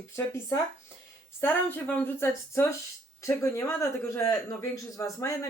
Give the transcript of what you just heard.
Przepisach. Staram się Wam wrzucać coś, czego nie ma, dlatego że no większość z Was ma jednak.